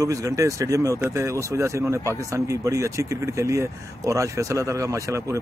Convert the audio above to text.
24 घंटे स्टेडियम में होते थे, उस वजह से इन्होंने पाकिस्तान की बड़ी अच्छी क्रिकेट खेली है और आज फैसल अतहर का माशाल्लाह पूरे।